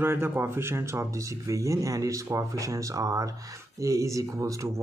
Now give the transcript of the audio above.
Write the coefficients of this equation, and its coefficients are a is equals to